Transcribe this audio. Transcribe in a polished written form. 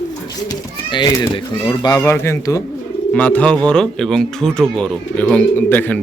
এই যে দেখুন, ওর বাবার কিন্তু মাথাও বড় এবং ঠোঁটও বড়, এবং দেখেন।